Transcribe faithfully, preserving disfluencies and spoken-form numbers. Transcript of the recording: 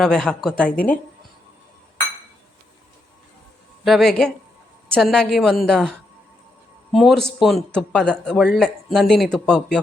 ರವೆ ಹಾಕ್ಕೋತಾ ಇದ್ದೀನಿ. ರವೆಗೆ ಚೆನ್ನಾಗಿ ಒಂದು ಮೂರು ಸ್ಪೂನ್ ತುಪ್ಪದ, ಒಳ್ಳೆ ನಂದಿನಿ ತುಪ್ಪ ಉಪಯೋಗ.